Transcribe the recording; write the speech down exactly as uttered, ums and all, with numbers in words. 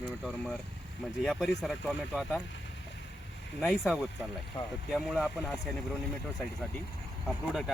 निमेटोडमर म्हणजे या परिसरात टोमॅटो आता नाहीसा होत चाललाय. हा. तर त्यामुळं आपण हा सॅनिब्रो निमेटोसाईडसाठी हा प्रोडक्ट.